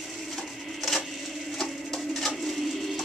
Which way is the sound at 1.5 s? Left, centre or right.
Centre.